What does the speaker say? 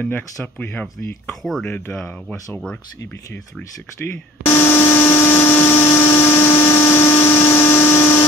And next up we have the corded Wessel Works EBK 360.